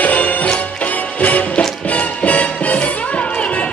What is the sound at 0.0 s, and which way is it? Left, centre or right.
Music, left.